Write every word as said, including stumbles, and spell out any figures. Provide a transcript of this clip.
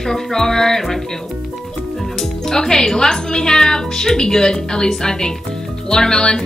Strawberry, like ew. Okay, the last one we have should be good, at least I think. Watermelon.